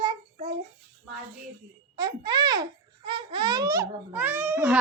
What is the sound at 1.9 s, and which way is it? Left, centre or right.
A child's voice, centre.